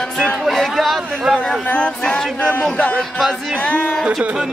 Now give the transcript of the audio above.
C'est pour les gars de l'arrière-cour, si tu veux mon gars, vas-y cours, tu peux.